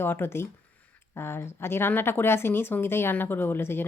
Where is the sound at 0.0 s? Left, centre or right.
Left.